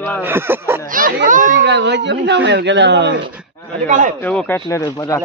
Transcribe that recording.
एगो काटि ले रे मजा।